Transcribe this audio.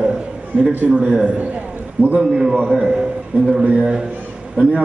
நிகழ்ச்சியினுடைய முதல் நிகழ்வாக எங்களுடைய கன்னியாகுமரி.